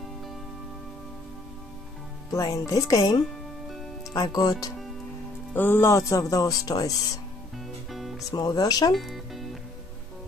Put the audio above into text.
Playing this game, I've got lots of those toys. Small version.